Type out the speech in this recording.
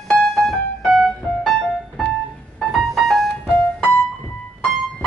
(no speech)